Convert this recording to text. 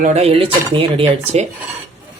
நம்மளோட எள்ளு சட்னியும் ரெடி ஆகிடுச்சு.